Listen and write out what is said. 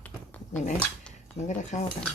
เห็นไหมมันก็จะเข้ากัน